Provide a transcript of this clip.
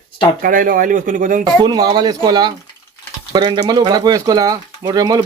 Start. కడాయిలో oil వేసుకుని కొంచెం స్పూన్ ఆవాలు వేసుకోవాలా, ఒక 2 రెమ్మలు మినపప్పు వేసుకోవాలా, 3 రెమ్మలు.